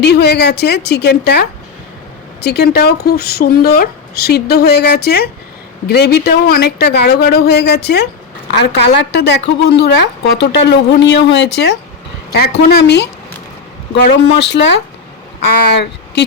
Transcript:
Ready হয়ে গেছে চিকেনটাও খুব সুন্দর সিদ্ধ হয়ে গেছে, গ্রেভিটাও অনেকটা গাঢ় গাঢ় হয়ে গেছে। আর কালারটা দেখো বন্ধুরা কতটা লোভনীয় হয়েছে। এখন আমি গরম মশলা আর